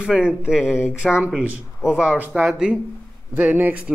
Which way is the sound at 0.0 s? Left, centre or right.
Centre.